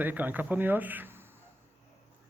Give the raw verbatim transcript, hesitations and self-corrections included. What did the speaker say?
Ekran kapanıyor.